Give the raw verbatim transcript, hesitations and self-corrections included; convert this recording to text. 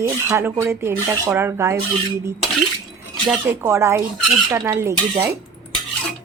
ভালো করে তেলটা কড়ার গায়ে বুলিয়ে দিচ্ছি, যাতে কড়াই পুরটা না লেগে যায়।